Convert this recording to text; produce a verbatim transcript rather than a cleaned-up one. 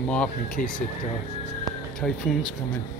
Off in case it uh, typhoon's coming.